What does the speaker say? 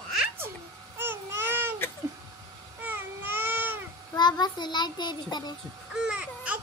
वापस लाइट तेरी करे।